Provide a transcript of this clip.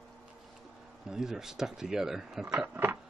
Now these are stuck together. I've cut.